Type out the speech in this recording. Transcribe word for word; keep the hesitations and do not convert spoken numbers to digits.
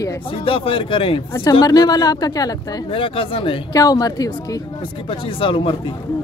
सीधा फायर करें। अच्छा, मरने वाला आपका क्या लगता है? मेरा कज़न है। क्या उम्र थी उसकी? उसकी पच्चीस साल उम्र थी।